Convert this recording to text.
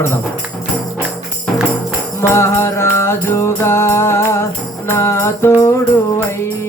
పాడదాం. మహారాజుగా నా తోడువై.